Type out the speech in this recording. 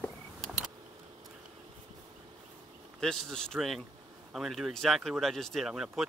This is a string. I'm going to do exactly what I just did. I'm going to put